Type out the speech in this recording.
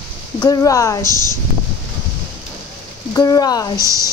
Garage, garage.